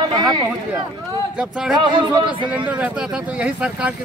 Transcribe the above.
कहाँ पहुँच गया। जब 350 का सिलेंडर रहता था तो यही सरकार की।